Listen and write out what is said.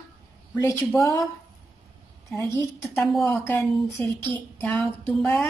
Boleh cuba. Lagi kita tambahkan sedikit daun ketumbar.